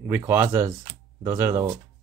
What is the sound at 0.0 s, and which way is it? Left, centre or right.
Speech, centre.